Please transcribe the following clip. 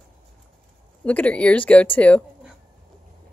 Look at her ears go too.